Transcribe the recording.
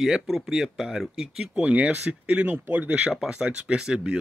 É proprietário e que conhece, ele não pode deixar passar despercebido.